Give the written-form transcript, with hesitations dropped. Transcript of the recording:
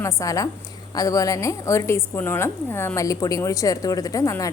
മസാല, അതുപോലെ തന്നെ 1 ടീസ്പൂണോളം മല്ലിപ്പൊടിയും കൂടി ചേർത്ത് കൊടുത്തിട്ട് നന്നായിട്ട്.